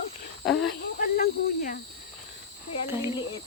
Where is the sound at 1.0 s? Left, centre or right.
Left.